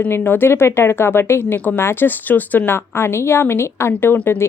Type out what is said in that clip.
నిన్ను వదిలిపెట్టాడు కాబట్టి నీకు మ్యాచెస్ చూస్తున్నా అని యామిని అంటూ ఉంటుంది.